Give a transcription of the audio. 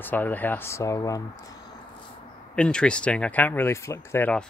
Side of the house, so interesting. I can't really flick that off.